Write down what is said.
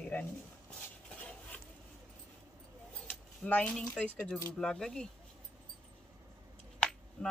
Lining तो इसका जरूर लागेगी।